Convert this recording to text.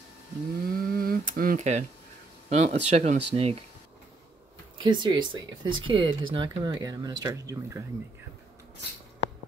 Okay. Well, let's check on the snake. Because seriously, if this kid has not come out yet, I'm going to start to do my drag makeup.